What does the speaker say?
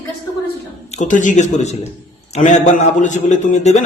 জিজ্ঞাসা তো করেছিলাম। কোথায় জিজ্ঞেস করেছিলে? আমি একবার না বলেছি বলে তুমি দেবে না?